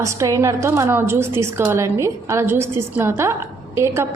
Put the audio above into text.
స్ట్రైనర్తో మనం జ్యూస్ తీసుకోవాలండి. అలా జ్యూస్ తీసుకున్న తర్వాత ఏ కప్